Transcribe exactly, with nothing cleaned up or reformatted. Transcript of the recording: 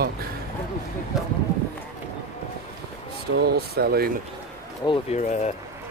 Stalls selling all of your uh,